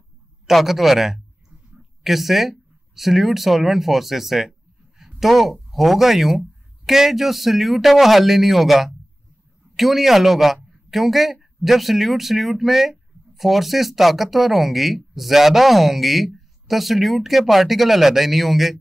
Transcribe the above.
ताकतवर हैं। किससे? Solute solvent forces से। तो होगा यूं कि जो सल्यूट है वो हल ही नहीं होगा। क्यों नहीं हल होगा? क्योंकि जब सल्यूट सल्यूट में फोर्सेस ताकतवर होंगी, ज्यादा होंगी, तो सल्यूट के पार्टिकल अलहदा ही नहीं होंगे।